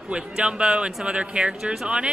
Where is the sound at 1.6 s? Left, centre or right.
Centre.